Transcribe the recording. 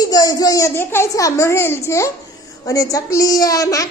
ગઈ. જો અહીંયા દેખાય છે, આ મહેલ છે અને ચકલી આ.